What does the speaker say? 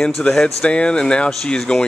Into the headstand, and now she is going